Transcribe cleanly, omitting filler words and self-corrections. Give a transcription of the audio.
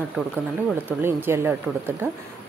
ഇട്ട് കൊടുക്കുന്നുണ്ട്. വെളുത്തുള്ളി ഇഞ്ചി എല്ലാം ഇട്ട് കൊടുത്തിട്ട്.